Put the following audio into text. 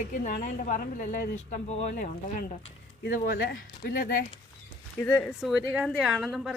വെക്കുന്നതാണ്. എന്റെ പറമ്പിലെല്ലാം ഇത് ഇഷ്ടം പോലെ ഉണ്ട് കണ്ടോ, ഇതുപോലെ. പിന്നെ അതെ, ഇത് സൂര്യകാന്തി ആണെന്നും പറഞ്ഞ്.